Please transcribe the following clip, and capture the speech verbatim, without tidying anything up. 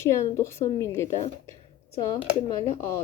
Yəni doxsan millidə. Cavab deməli A.